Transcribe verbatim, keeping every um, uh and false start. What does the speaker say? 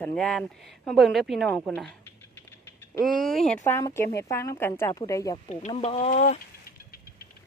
สัญญาณมาเบิ่งเด้อพี่น้องพุ่นน่ะ เอ้ยเห็ดฟางมาเก็บเห็ดฟางน้ำกันจ้าผู้ใดอยากปลูกน้ำบ่